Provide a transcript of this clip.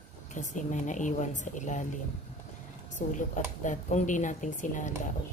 Kasi may naiwan sa ilalim. So look at that. Kung di natin sinala, oh.